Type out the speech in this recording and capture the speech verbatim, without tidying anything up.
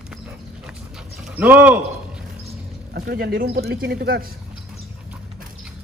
No. Asli jangan di rumput, licin itu, Kaks.